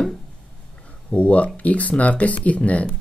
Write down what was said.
هو x ناقص 2.